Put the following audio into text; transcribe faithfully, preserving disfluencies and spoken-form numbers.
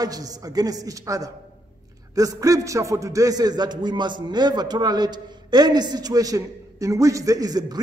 Against each other. The scripture for today says that we must never tolerate any situation in which there is a breach.